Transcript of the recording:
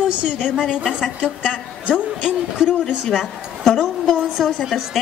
州で生まれた作曲家ジョン・エン・クロール氏はトロンボーン奏者として。